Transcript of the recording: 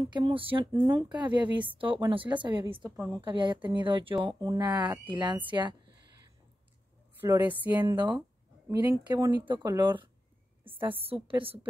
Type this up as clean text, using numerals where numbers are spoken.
Qué emoción, nunca había visto, bueno, sí las había visto, pero nunca había tenido yo una tillandsia floreciendo. Miren qué bonito color, está súper, súper.